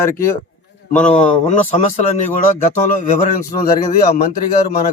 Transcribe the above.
గారికి మనం ఉన్న సమస్యలన్నీ కూడా గతంలో వివరించడం జరిగింది. ఆ మంత్రి గారు మన